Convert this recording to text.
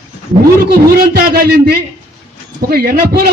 ఊరుకు ఊరంతా కలింది. ఒక ఎర్రపూల.